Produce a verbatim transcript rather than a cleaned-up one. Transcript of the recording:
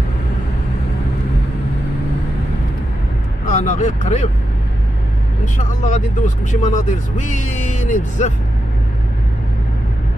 أنا غير قريب ان شاء الله غادي ندوزكم شي مناظر زوينين بزاف.